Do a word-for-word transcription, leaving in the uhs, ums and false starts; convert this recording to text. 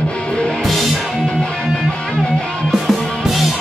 (no speech)